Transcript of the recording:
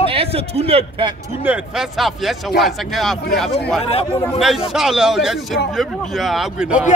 Ɛsɛ 2-0 pɛ, 2-0 first half yɛhyɛ one, second half yɛahyɛ one. Na inshallah yɛhyɛ wie bibiara agwe na.